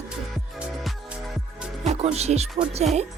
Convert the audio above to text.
এখন শেষ পর্যায়ে।